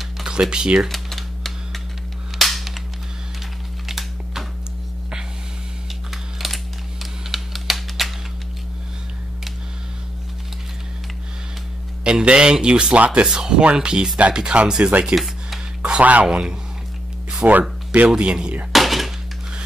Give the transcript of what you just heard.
Clip here. And then you slot this horn piece that becomes his crown for building here.